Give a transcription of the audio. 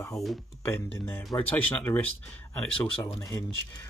Whole bend in there. Rotation at the wrist, and it's also on the hinge.